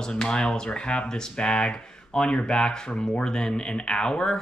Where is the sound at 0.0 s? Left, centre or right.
Centre.